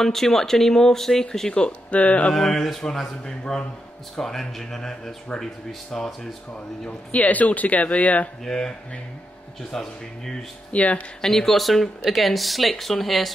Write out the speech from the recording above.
Too much anymore, see, because you've got the other one. No, this one hasn't been run. It's got an engine in it that's ready to be started. It's got the odd. Yeah, it's all together, yeah. Yeah, I mean, it just hasn't been used. Yeah, and you've got some, again, slicks on here.